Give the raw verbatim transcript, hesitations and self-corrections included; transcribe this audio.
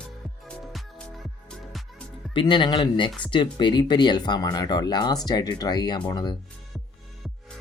പിന്നെ ഞങ്ങൾ next peri peri അൽഫാമാണ് കേട്ടോ ലാസ്റ്റായിട്ട് ട്രൈ ചെയ്യാൻ പോണത്.